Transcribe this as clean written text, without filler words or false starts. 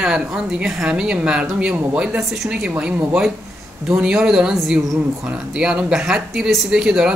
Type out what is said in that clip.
الان دیگه همه مردم یه موبایل دستشونه که با این موبایل دنیا رو دارن زیر رو می‌کنن. دیگه الان به حدی رسیده که دارن.